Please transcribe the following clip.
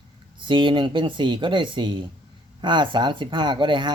4 1เป็น 4 ก็ได้ 4 5 3 15 ก็ได้